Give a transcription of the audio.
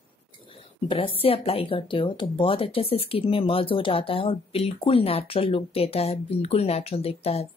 Brush से apply करते हो तो बहुत अच्छे से स्किन में मर्ज हो जाता है और बिल्कुल नेचुरल लुक देता है, बिल्कुल नेचुरल दिखता है।